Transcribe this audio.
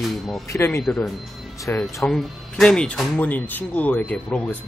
뭐 피레미들은 제 피레미 전문인 친구에게 물어보겠습니다.